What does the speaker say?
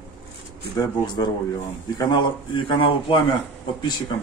И дай Бог здоровья вам. И каналу Пламя, подписчикам.